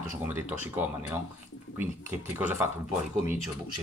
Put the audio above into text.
Sono come dei tossicomani, no? Quindi che cosa ha fatto? Un po' ricomincio, boh, si